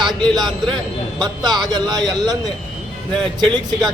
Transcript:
ಆಗಲಿಲ್ಲ ಅಂದರೆ ಭತ್ತ ಆಗಲ್ಲ, ಎಲ್ಲ ಚಳಿಗೆ ಸಿಗ.